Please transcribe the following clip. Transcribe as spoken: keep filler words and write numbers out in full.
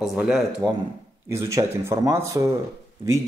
Позволяет вам изучать информацию, видео.